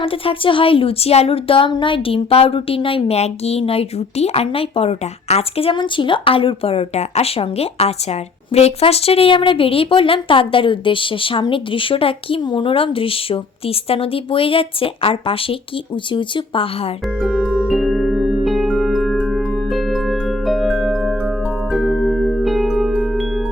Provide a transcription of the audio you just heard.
আমাদের থাকছে হয় লুচি আলুর দম, নয় ডিম পাউরুটি, নয় ম্যাগি, নয় রুটি আর নয় পরোটা। আজকে যেমন ছিল আলুর পরোটা আর সঙ্গে আচার। ব্রেকফাস্টের এই আমরা বেরিয়ে পড়লাম তাকদার উদ্দেশ্যে। সামনের দৃশ্যটা কি মনোরম দৃশ্য, তিস্তা নদী বয়ে যাচ্ছে আর পাশে কি উঁচু উঁচু পাহাড়।